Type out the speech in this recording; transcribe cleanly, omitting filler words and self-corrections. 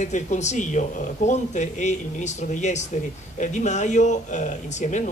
Del Consiglio Conte e il Ministro degli Esteri Di Maio insieme a noi.